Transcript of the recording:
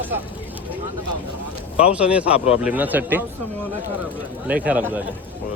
पावसानेच हा प्रॉब्लेम ना चट्टे लय खराब झाले.